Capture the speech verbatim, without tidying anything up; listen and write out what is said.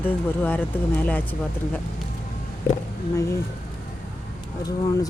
ஒரு வாரத்துக்கு மேலே ஆச்சு பார்த்துருங்க. இன்னைக்கு வருவோம்னு.